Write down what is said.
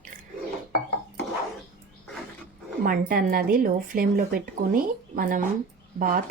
మంట అన్నది లో ఫ్లేమ్లో పెట్టుకుని మనం బాగా.